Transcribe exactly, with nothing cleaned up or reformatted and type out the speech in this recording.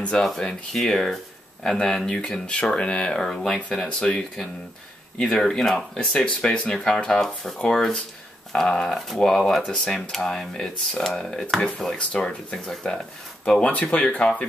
Up in here, and then you can shorten it or lengthen it so you can either, you know, it saves space in your countertop for cords, uh, while at the same time it's uh, it's good for like storage and things like that. But once you put your coffee